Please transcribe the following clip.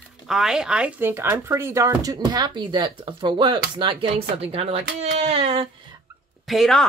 I think I'm pretty darn tootin' happy that for once not getting something kind of like, paid off.